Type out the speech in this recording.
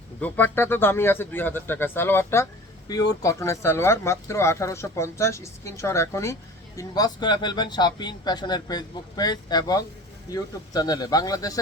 দোপাট্টা তো দামি আছে 2000 টাকা, সালোয়ারটা পিওর কটনের সালোয়ার, মাত্র 1850। স্ক্রিনশট এখনই ইনবক্স করে ফেলবেন শাফিন ফ্যাশনের ফেসবুক পেজ এবং ইউটিউব চ্যানেলে। বাংলাদেশের।